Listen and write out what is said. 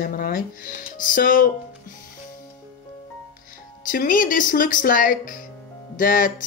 Gemini. So to me, this looks like that.